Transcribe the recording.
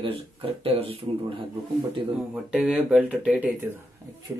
ಕರೆಕ್ಟಾಗಿ ಅಡ್ಜಸ್ಟ್ಮೆಂಟ್ ಮಾಡಿ ಹಾಕಬೇಕು. ಬಟ್ ಇದು ಹೊಟ್ಟೆಗೆ ಬೆಲ್ಟ್ ಟೈಟ್ ಐತಿ ಇದು ಆ್ಯಕ್ಚುಲಿ.